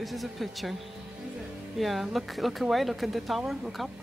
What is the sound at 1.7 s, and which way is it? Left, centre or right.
Speech, centre.